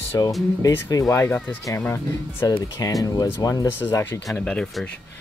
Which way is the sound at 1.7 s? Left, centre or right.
Left.